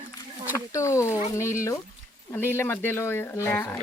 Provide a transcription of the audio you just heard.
చుట్టూ నీళ్లు, నీళ్ళ మధ్యలో.